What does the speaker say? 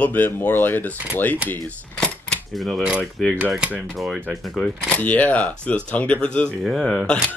Bit more like a display piece. Even though they're like the exact same toy, technically. Yeah. See those tongue differences? Yeah.